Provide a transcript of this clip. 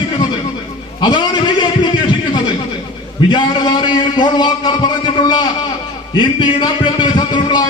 അതാണ് BJP ഉദ്ദേശിക്കുന്നത്. വിചാരധാരയിൽ ഗോൾവാൾക്കർ പറഞ്ഞിട്ടുള്ള ഇന്ത്യയുടെ ആഭ്യന്തര ശത്രുക്കളായ.